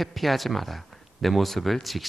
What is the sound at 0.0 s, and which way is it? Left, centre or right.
Speech, centre.